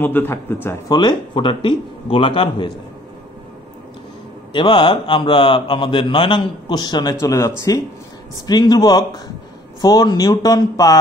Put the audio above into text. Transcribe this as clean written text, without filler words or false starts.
মধ্যে থাকতে চায়, ফলে ফোটারটি গোলাকার হয়ে যায়। এবার আমরা আমাদের 9 নং কোশ্চেনে চলে যাচ্ছি। স্প্রিং ধ্রুবক 4 নিউটন পার